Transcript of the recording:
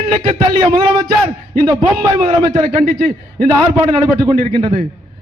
பின்னுக்கு தள்ளிய முதலமைச்சர் இந்த பொம்மை முதலமைச்சரை கண்டித்து இந்த ஆர்ப்பாட்டம் நடைபெற்றுக் கொண்டிருக்கின்றது.